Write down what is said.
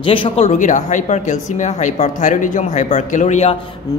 যে সকল রোগীরা hyper calcaemia, hyper thyroidism, hyper ক্যালোরিয়া,